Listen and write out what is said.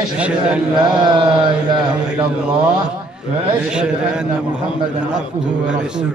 Eşhedü en la ilahe illallah ve eşhedü enne Muhammeden abduhu ve resuluhu.